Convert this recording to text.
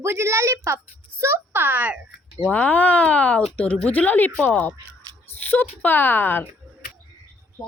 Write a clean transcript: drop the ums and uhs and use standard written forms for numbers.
তরমুজ lollipop super. Wow, তরমুজ lollipop super.